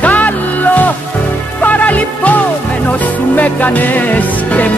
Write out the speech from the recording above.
Καλό παραλυπόμενο σου μ' έκανες και.